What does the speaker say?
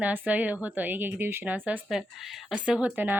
असं होतं एक एक दिवशी ना असं असतं, असं होतं ना.